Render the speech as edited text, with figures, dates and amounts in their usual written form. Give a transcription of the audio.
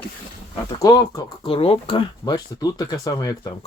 А така коробка, бачите, тут така сама, як там.